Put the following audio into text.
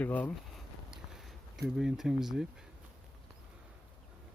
Abi. Göbeğini temizleyip.